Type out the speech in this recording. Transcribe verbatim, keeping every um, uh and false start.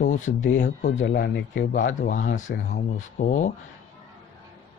तो उस देह को जलाने के बाद वहाँ से हम उसको।